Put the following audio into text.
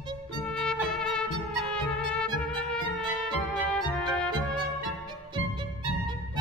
(no speech)